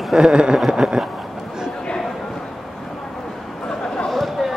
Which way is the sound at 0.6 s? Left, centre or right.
Centre.